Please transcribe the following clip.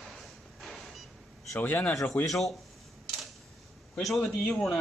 首先呢是回收，回收的第一步呢。